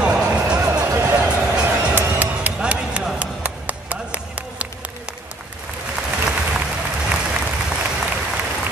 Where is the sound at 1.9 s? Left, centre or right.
Right.